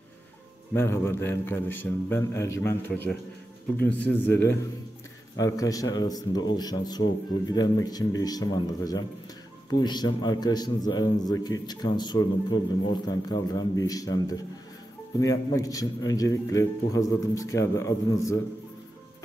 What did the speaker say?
Merhaba değerli kardeşlerim, ben Ercüment Hoca. Bugün sizlere arkadaşlar arasında oluşan soğukluğu gidermek için bir işlem anlatacağım. Bu işlem arkadaşınızla aranızdaki çıkan sorunu, problemi ortadan kaldıran bir işlemdir. Bunu yapmak için öncelikle bu hazırladığımız kağıda adınızı,